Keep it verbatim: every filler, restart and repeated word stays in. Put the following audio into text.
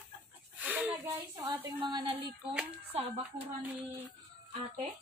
Ito na guys, yung ating mga nalikom sa bakuran ni ate.